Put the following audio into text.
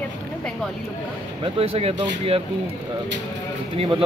तूने बंगाली लुक का? मैं तो ऐसा कहता हूँ कि यार तू इतनी मतलब।